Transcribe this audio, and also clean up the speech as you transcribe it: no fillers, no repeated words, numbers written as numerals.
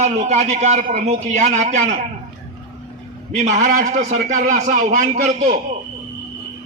लोकाधिकार प्रमुख या नात्यानं मी महाराष्ट्र सरकारला असं आव्हान करतो.